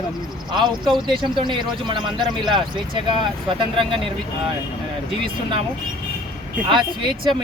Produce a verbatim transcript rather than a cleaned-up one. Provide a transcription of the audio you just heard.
ఆ ఒక్క ఉద్దేశంతోనే ఈరోజు మనం అందరం ఇలా స్వేచ్ఛగా, స్వతంత్రంగా నిర్వి ఆ, జీవిస్తున్నాము. ఆ స్వేచ్ఛ.